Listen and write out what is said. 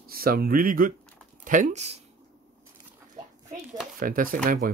Some really good 10s. Yeah, pretty good. Fantastic 9.5.